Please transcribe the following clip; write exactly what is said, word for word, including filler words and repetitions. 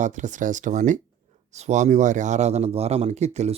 శ్రేష్టమని స్వామివారి ఆరాధన ద్వారా మనకి తెలుస్తుంది.